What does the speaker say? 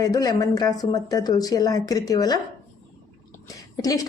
ಇದು lemon grass ಮತ್ತು ತುಳಸಿ ಎಲ್ಲ ಹಾಕಿರ್ತೀವಲ್ಲ, ಅಟ್ಲೀಸ್ಟ್.